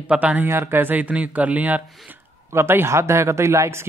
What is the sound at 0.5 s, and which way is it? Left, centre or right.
Speech, right.